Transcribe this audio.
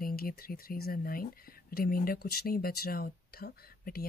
देंगे 3 3 9, रिमाइंडर कुछ नहीं बच रहा था, बट।